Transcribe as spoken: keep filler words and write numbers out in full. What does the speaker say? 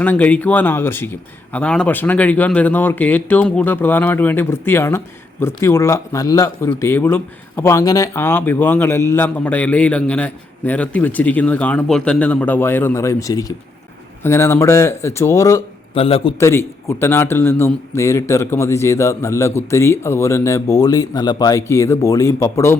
ഭക്ഷണം കഴിക്കുവാൻ ആകർഷിക്കും. അതാണ് ഭക്ഷണം കഴിക്കുവാൻ വരുന്നവർക്ക് ഏറ്റവും കൂടുതൽ പ്രധാനമായിട്ട് വേണ്ടി വൃത്തിയാണ്. വൃത്തിയുള്ള നല്ല ഒരു ടേബിളും. അപ്പോൾ അങ്ങനെ ആ വിഭവങ്ങളെല്ലാം നമ്മുടെ ഇലയിലങ്ങനെ നിരത്തി വെച്ചിരിക്കുന്നത് കാണുമ്പോൾ തന്നെ നമ്മുടെ വയറ് നിറയും ശരിക്കും. അങ്ങനെ നമ്മുടെ ചോറ് നല്ല കുത്തരി, കുട്ടനാട്ടിൽ നിന്നും നേരിട്ട് ഇറക്കുമതി ചെയ്ത നല്ല കുത്തരി, അതുപോലെ തന്നെ ബോളി നല്ല പാക്ക് ചെയ്ത് ബോളിയും പപ്പടവും.